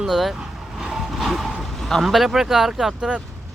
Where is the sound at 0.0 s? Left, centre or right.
Centre.